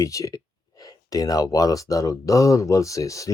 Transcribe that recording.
છે. તેના વારસદારો દર વર્ષે શ્રી.